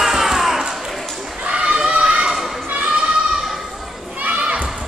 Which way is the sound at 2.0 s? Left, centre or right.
Right.